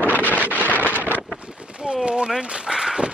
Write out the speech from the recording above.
Warning!